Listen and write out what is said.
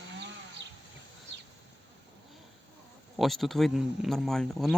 Ось тут видно нормально. Воно.